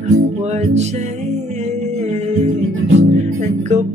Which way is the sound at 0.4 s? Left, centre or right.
Right.